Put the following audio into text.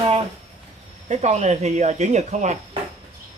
Cái con này thì chữ nhật không à.